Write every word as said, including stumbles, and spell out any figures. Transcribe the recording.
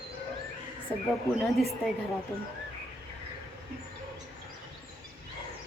सगळं पुणं दिसतंय घरातून.